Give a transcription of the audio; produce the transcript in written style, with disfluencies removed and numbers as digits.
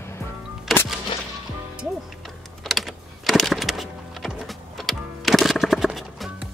Woo.